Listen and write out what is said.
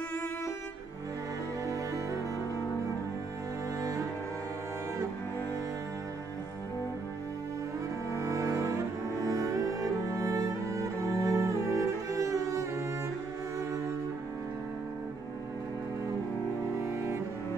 (no speech)